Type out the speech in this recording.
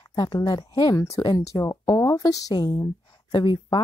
that led him to endure all the shame, the